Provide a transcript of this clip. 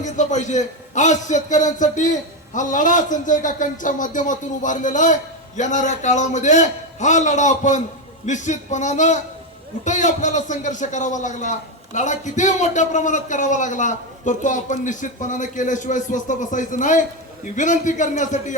सांगितलं पाहिजे. आज शेतकऱ्यांसाठी हा लढा संजय काकांच्या माध्यमातून उभारलेला आहे. येणाऱ्या काळामध्ये हा लढा आपण निश्चितपणानं कुठेही आपल्याला संघर्ष करावा लागला, लढा किती मोठ्या प्रमाणात करावा लागला तर तो आपण निश्चितपणानं केल्याशिवाय स्वस्थ बसायचं नाही, ही विनंती करण्यासाठी.